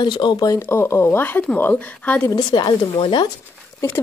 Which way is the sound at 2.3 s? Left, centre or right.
Left.